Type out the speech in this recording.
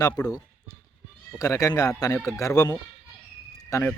అప్పుడు ఒక రకంగా తన యొక్క గర్వము, తన యొక్క